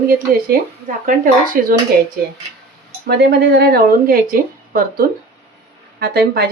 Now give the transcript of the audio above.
घेतली अशी झाकण ठेवून शिजवून घ्यायची आहे. मध्ये मध्ये जरा ढवळून घ्यायची परतून. आता मी भाजी.